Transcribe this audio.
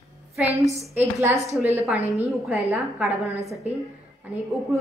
Friends, एक glass ठेवलेलं पाणी मी उकळायला काढा बनवण्यासाठी आणि उकळून.